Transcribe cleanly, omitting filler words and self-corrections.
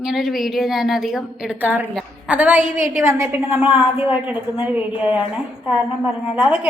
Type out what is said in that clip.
ഇങ്ങനൊരു വീഡിയോ ഞാൻ അധികം എടുക്കാറില്ല. അഥവാ ഈ വീട്ടിൽ വന്നേ പിന്നെ നമ്മൾ ആദ്യമായിട്ട് എടുക്കുന്നൊരു വീഡിയോയാണ്. കാരണം പറഞ്ഞാൽ അതൊക്കെ.